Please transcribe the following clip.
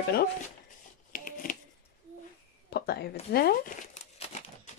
Ribbon off. Pop that over there.